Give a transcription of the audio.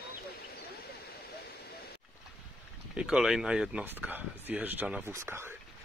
I kolejna jednostka zjeżdża na wózkach.